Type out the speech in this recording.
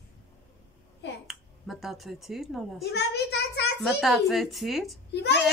Մտածեցիր նոր ասա։ Հիմա մտածեցիր։ Մտածեցիր։ Հիմա։